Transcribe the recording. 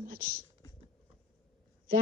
Much.